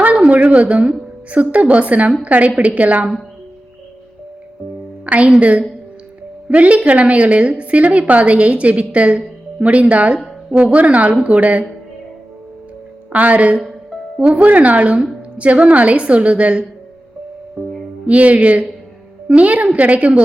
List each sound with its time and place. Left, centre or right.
0.3 s a woman's voice: right
5.0 s a woman's voice: right
13.1 s a woman's voice: right
18.0 s a woman's voice: right